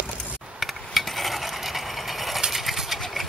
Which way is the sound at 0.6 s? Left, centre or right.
Centre.